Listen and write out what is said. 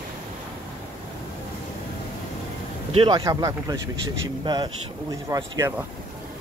I do like how Blackpool Pleasure Beach actually merged all these rides together.